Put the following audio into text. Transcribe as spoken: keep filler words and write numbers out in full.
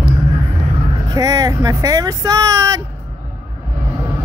Okay, my favorite song.